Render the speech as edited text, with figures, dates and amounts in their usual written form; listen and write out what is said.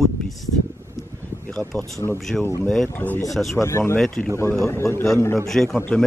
De piste. Il rapporte son objet au maître, il s'assoit devant le maître, il lui redonne l'objet quand le maître.